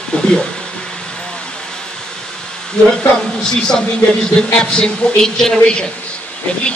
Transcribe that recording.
Kuhio. You have come to see something that has been absent for 8 generations. At least.